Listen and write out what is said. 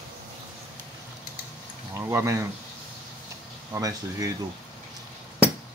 然后外面17度。